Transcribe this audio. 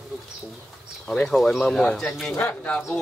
អត់ទេហូបឲ្យមើលមួយ។